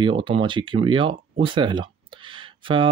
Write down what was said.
اوتوماتيكيه وسهلة.